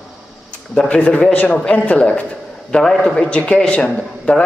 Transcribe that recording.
The preservation of intellect, the right of education, the